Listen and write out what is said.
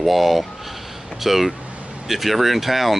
Wall. So if you're ever in town,